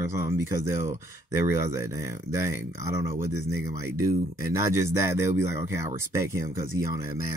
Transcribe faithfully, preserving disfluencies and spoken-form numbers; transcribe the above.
Or something, because they'll they'll realize that damn, dang, I don't know what this nigga might do. And not just that, they'll be like, okay, I respect him because he on that.